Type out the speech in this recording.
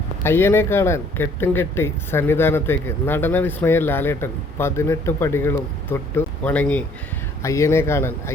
അയ്യനെ കാണാൻ കെട്ടും കെട്ടി സന്നിധാനത്തേക്ക് നടന വിസ്മയ ലാലേട്ടൻ 18 പടികളും തൊട്ടു വണങ്ങി അയ്യനെ കാണാൻ.